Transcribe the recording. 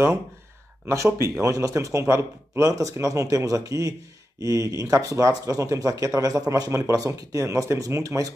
Na Shopee, onde nós temos comprado plantas que nós não temos aqui e encapsulados que nós não temos aqui através da farmácia de manipulação, que nós temos muito mais.